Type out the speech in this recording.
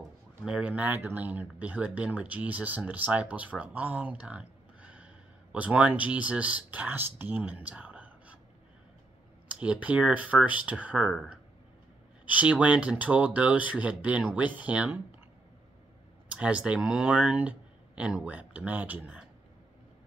Mary Magdalene, who had been with Jesus and the disciples for a long time, was one Jesus cast demons out of. He appeared first to her. She went and told those who had been with him as they mourned and wept. Imagine that.